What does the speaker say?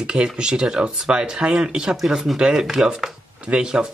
Die Case besteht halt aus zwei Teilen. Ich habe hier das Modell, welche auf